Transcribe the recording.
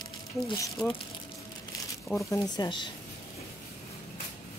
Neymiş bu? Organizer.